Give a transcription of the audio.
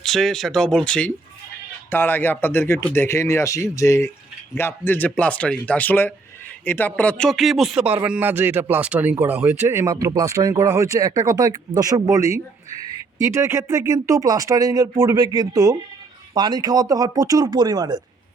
হচ্ছে সেটাও বলছি। তার আগে আপনাদেরকে একটু দেখে নিয়ে আসি যে গাঁথনির যে প্লাস্টারিংটা, আসলে এটা আপনারা চোখেই বুঝতে পারবেন না যে এটা প্লাস্টারিং করা হয়েছে, এইমাত্র প্লাস্টারিং করা হয়েছে। একটা কথা দর্শক বলি, ইটের ক্ষেত্রে কিন্তু প্লাস্টারিংয়ের পূর্বে কিন্তু পানি খাওয়াতে হয় প্রচুর পরিমাণের।